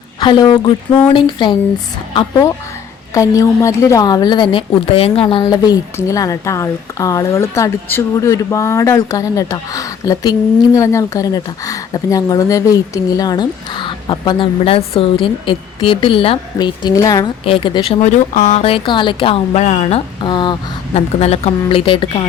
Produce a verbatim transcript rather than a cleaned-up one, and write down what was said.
Hello, good morning friends. അപ്പോൾ കന്യാകുമാരിയിൽ രാവിലെ തന്നെ ഉദയം കാണാനുള്ള വെയിറ്റിങ്ങിലാണ് കേട്ടോ. ആൾ ആളുകൾ തടിച്ചുകൂടി ഒരുപാട് ആൾക്കാരുണ്ട് കേട്ടോ. നല്ല തിങ്ങി നിറഞ്ഞ ആൾക്കാരുണ്ട് കേട്ടോ. അപ്പം ഞങ്ങളൊന്ന് വെയിറ്റിങ്ങിലാണ്. അപ്പം നമ്മുടെ സൂര്യൻ എത്തിയിട്ടില്ല, വെയിറ്റിങ്ങിലാണ്. ഏകദേശം ഒരു ആറേ കാലൊക്കെ ആകുമ്പോഴാണ് നമുക്ക് നല്ല കംപ്ലീറ്റ് ആയിട്ട് കാണാൻ.